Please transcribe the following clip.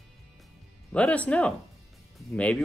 Let us know. Maybe